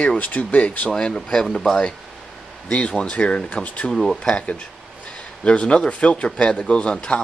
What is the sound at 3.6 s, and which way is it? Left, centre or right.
Speech, left.